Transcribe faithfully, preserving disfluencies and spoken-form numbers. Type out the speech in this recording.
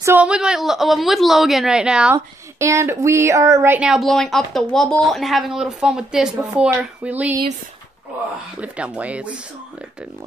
So I'm with my I'm with Logan right now, and we are right now blowing up the wubble and having a little fun with this before we leave. Lift them weights. Lift them.